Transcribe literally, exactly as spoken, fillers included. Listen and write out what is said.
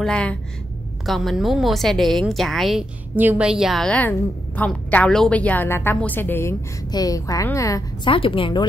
La. Còn mình muốn mua xe điện chạy như bây giờ á, phong trào lưu bây giờ là ta mua xe điện thì khoảng sáu mươi ngàn đô.